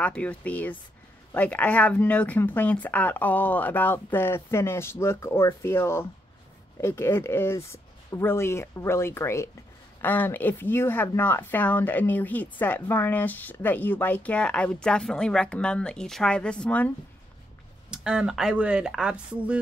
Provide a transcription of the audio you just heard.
Happy with these. Like, I have no complaints at all about the finish, look, or feel. Like, it is really, really great. If you have not found a new Heatset varnish that you like yet, I would definitely recommend that you try this one. I would absolutely